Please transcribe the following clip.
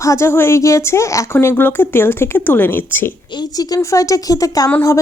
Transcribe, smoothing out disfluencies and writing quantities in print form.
ভাজা হয়ে গিয়েছে, এখন এগুলোকে তেল থেকে তুলে নিচ্ছি। এই চিকেন ফ্রাইটা খেতে কেমন হবে?